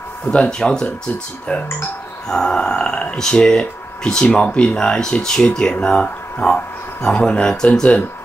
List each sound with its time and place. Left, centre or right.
0.3 s speech: centre
1.5 s speech: left
2.2 s speech: centre